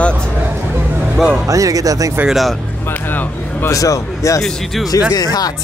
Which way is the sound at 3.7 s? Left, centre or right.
Left.